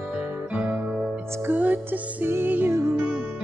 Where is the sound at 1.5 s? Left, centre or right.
Right.